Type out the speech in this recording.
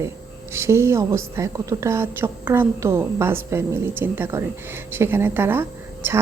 সেই অবস্থায় কতটা চক্রান্ত বাস ফ্যামিলি চিন্তা করেন, সেখানে তারা।